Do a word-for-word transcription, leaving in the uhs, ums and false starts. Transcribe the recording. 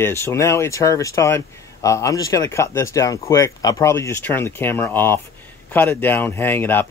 So now it's harvest time. Uh, I'm just gonna cut this down quick. I'll probably just turn the camera off, cut it down, hang it up.